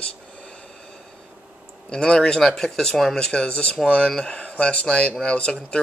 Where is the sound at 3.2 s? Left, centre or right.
Left.